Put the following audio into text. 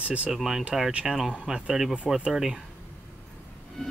Of my entire channel, my 30 before 30.